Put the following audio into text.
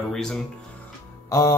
Reason.